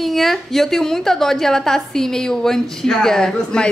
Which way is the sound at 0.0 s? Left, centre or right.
Centre.